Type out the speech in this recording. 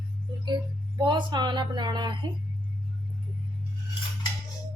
پھلکے بہت آسان آ بناؤنا ایہہ۔